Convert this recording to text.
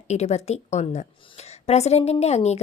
21. പ്രസിഡന്റിന്റെ അംഗീകാരം.